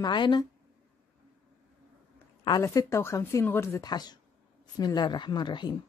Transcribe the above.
معانا على 56 غرزة حشو. بسم الله الرحمن الرحيم.